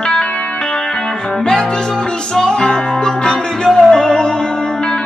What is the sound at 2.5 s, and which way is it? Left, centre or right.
Music, left.